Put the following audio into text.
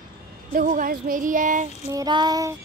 देखो गाइस, मेरी है, मेरा है।